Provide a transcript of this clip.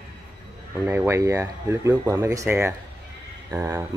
Hôm nay quay lướt lướt qua mấy cái xe.